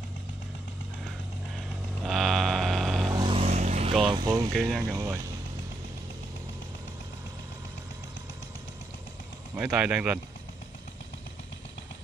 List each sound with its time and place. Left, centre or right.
2.0 s mantra: centre
3.1 s vehicle: centre
4.6 s speech: centre
4.9 s vehicle: centre
9.6 s speech: centre